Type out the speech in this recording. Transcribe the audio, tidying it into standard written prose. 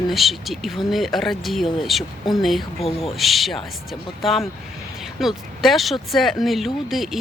Нищеті, і вони раділи, щоб у них було щастя. Бо там, ну, те, що це не люди.